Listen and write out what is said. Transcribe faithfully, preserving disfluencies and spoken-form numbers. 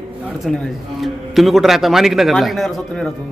अडचण आहे माझी. तुम्ही कुठं राहता? माणिकनगरला? माणिकनगर स्वतः मी राहतो.